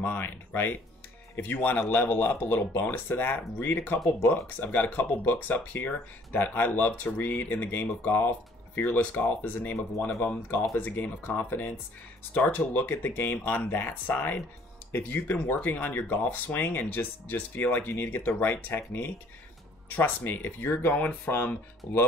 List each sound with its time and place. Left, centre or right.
0.0 s speech: left
10.8 s speech: left